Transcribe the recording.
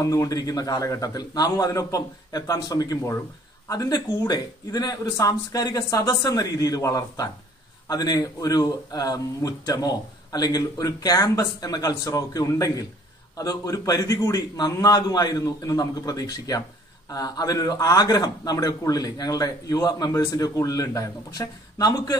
വന്നുകൊണ്ടിരിക്കുന്ന കാലഘട്ടത്തിൽ നാമും അതിനൊപ്പം എത്താൻ ശ്രമിക്കുമ്പോഴും അതിന്റെ കൂടെ ഇതിനെ ഒരു സാംസ്കാരിക സദസ്സ് എന്ന രീതിയിൽ വളർത്താൻ അതിനെ ഒരു മുറ്റമോ അല്ലെങ്കിൽ ഒരു ക്യാമ്പസ് എന്ന കൾച്ചറോ ഒക്കെ ഉണ്ടെങ്കിൽ അത് ഒരു പരിധി കൂടി നന്നാകുമായിരുന്നു എന്ന് നമുക്ക് പ്രതീക്ഷിക്കാം. അതിനൊരു ആഗ്രഹം നമ്മുടെയൊക്കെ ഉള്ളിൽ, ഞങ്ങളുടെ യുവ മെമ്പേഴ്സിന്റെ ഒക്കെ ഉള്ളിൽ ഉണ്ടായിരുന്നു. പക്ഷെ നമുക്ക്